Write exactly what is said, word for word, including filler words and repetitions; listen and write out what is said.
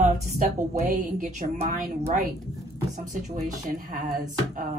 Uh, to step away and get your mind right. Some situation has uh,